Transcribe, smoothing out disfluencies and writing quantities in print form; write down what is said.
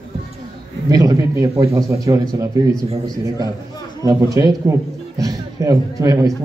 Bilo je bitnije poći u svlačionicu na pivicu, kako si rekao na početku. Evo, čujemo iz.